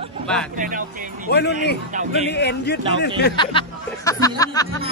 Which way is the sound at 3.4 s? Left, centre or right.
Centre.